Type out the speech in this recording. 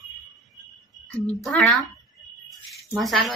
ધાણા મસાલો.